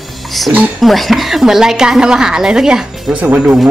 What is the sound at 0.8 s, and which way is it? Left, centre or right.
A woman's voice, centre.